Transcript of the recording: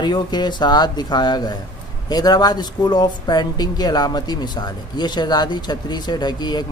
के साथ दिखाया गया है। हैदराबाद school of painting की अलामती मिसाल है। ये शहजादी छतरी से ढकी एक।